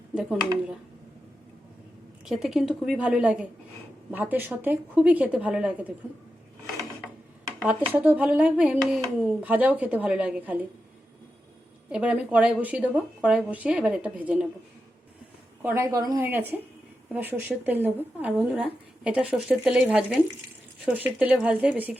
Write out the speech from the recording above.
দেখুন বন্ধুরা, খেতে কিন্তু খুবই ভালো লাগে, ভাতের সাথে খুবই খেতে ভালো লাগে। দেখুন, ভাতের সাথেও ভালো লাগবে, এমনি ভাজাও খেতে ভালো লাগে খালি। এবার আমি কড়াই বসিয়ে দেবো। কড়াই বসিয়ে এবার এটা ভেজে নেব। কড়াই গরম হয়ে গেছে, এবার সর্ষের তেল দেবো। আর বন্ধুরা, এটা সর্ষের তেলেই ভাজবেন, সর্ষের তেলে ভাজলে বেশি।